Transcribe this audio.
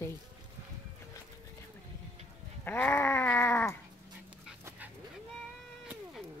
Ah!